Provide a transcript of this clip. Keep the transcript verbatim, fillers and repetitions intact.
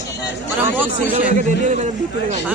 और हम बहुत खुश हैं।